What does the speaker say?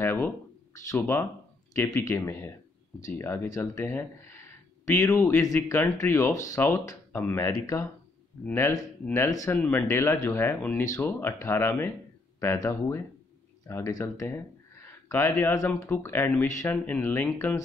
है वो सूबा KPK में है। जी आगे चलते हैं। Peru is the country of South America. Nelson Mandela जो है 1918 में पैदा हुए। आगे चलते हैं। Quaid Azam took admission in Lincoln।